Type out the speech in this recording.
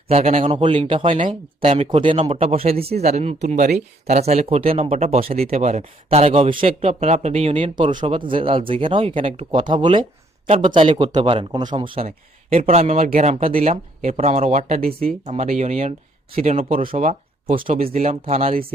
যার কারণে এখনো হোল্ডিংটা হয় নাই, তাই আমি খতিয়ান নম্বরটা বসাই দিছি। যারা নতুন বাড়ি তারা চাইলে খতিয়ান নম্বরটা বসাই দিতে পারেন। তার আগে অবশ্যই একটু আপনারা আপনাদের ইউনিয়ন পৌরসভা যেখানে হয় ওইখানে একটু কথা বলে তারপর চাইলে করতে পারেন, কোনো সমস্যা নেই। এরপর আমি আমার গ্রামটা দিলাম, এরপর আমার ওয়ার্ডটা দিছি, আমার ইউনিয়ন সিটানো পৌরসভা, পোস্ট অফিস দিলাম, থানা দিছি।